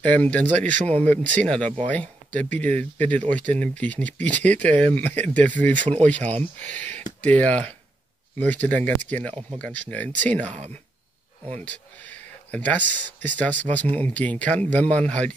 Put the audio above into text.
Dann seid ihr schon mal mit dem Zehner dabei. Der bietet euch dann nämlich nicht bietet, der will von euch haben. Der möchte dann ganz gerne auch mal ganz schnell einen Zehner haben. Und das ist das, was man umgehen kann, wenn man halt